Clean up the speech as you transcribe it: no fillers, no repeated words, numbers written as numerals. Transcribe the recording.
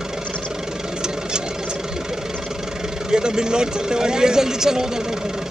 ये तो बिन नोट चलने वाली है। जल्दी चलो उधर देखो।